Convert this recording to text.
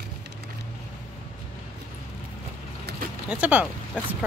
That's